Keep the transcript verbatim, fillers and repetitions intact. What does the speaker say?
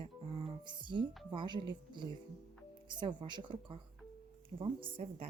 Всі важелі впливу. Все в ваших руках. Вам все вдасться.